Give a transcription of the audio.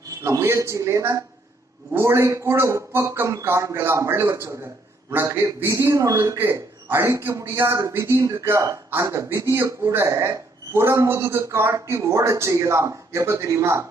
நான் முயற்சி இல்லைன்னா ஊழை கூட உப்பக்கம் காண்கலாம். வள்ளுவர் சொல்றார். உனக்கு விதின்னு ஒண்ணு இருக்கு, அழிக்க முடியாத விதின்னு இருக்கா, அந்த விதியை கூட புறமுதுகு காட்டி ஓடச் செய்யலாம். எப்ப தெரியுமா?